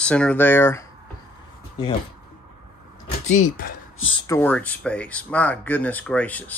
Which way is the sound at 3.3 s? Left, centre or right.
Left.